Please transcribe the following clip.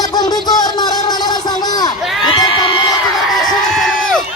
कोंबडी चोर नारायण राणेला सांगा, इथे जमलेल्या जिगर काशीवर.